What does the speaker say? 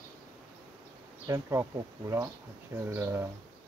pentru a popula acel